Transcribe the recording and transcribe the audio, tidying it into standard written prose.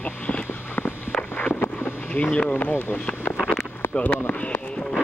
Rinjo Mocos. Perdona.